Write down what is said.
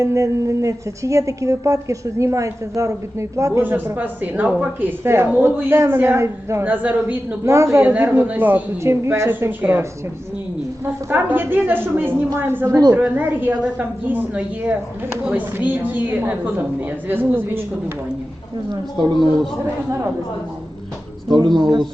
Не це. Чи є такі випадки, що знімається з заробітної плати? Боже спаси, О, навпаки, все, оце спрямовується мене да. на заробітну На плату і заробітну плату. енергоносії. В Чим більше, першу тим чергу. краще. Ні. Там єдине, що ми знімаємо з Було. електроенергії, але там дійсно є в освіті економія в зв'язку з відшкодуванням. Я знаю. Ставлю на голосування. Районна рада знімала. Ставлю на голосування.